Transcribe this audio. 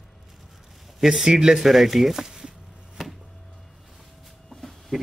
ये seedless variety है।